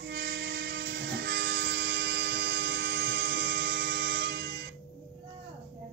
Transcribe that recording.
(no speech)